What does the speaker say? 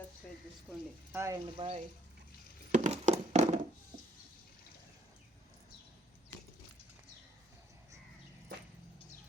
Subscribe చేసుకోండి. Hi అండి, bye.